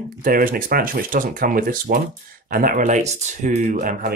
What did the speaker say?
There is an expansion which doesn't come with this one, and that relates to having